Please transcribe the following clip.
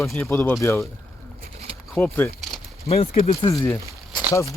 Wam się nie podoba biały. Chłopy, męskie decyzje. Czas.